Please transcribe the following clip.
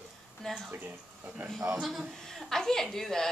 No. The game. Okay. I can't do that.